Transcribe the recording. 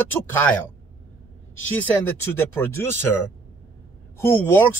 To Kyle. She sent it to the producer who works.